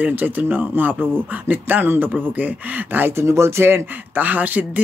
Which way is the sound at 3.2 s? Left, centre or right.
Right.